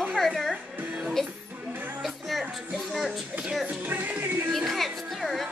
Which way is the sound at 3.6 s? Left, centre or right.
Right.